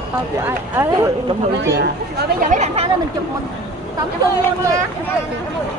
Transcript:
Cảm ơn chị. Rồi bây giờ mấy bạn fan lên mình chụp một tấm chung luôn nha.